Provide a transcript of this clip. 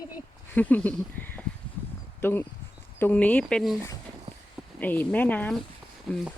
ตรงนี้เป็น ไอ้แม่น้ำ